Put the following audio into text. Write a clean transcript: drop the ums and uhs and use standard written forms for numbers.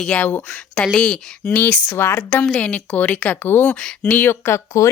అడిగావు. తల్లి, నీ స్వార్థం లేని కోరికకు నీ యొక్క